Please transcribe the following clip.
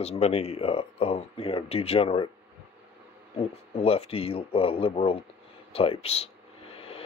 Many of degenerate lefty liberal types.